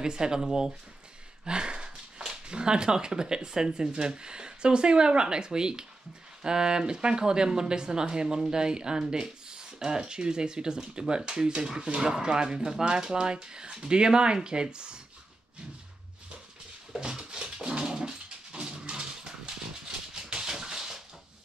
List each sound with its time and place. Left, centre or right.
0.0 s speech: centre
17.2 s dog: right
20.2 s a sound: centre